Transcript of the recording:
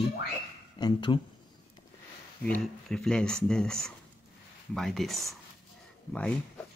N2. We will replace this by this, by.